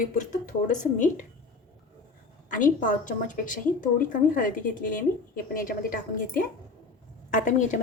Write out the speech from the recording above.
पुरतं थोडंसं मीठ आणि पाव चम्मचपेक्षाही थोडी कमी हळदी घेतलेली आहे मी, हे पण याच्यामध्ये टाकून घेते. आता मी याच्यामध्ये.